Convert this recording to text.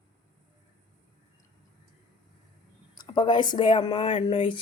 അപ്പോൾ ഗൈസ്, ഇതേ അമ്മ എണ്ണ ഒഴിച്ച്.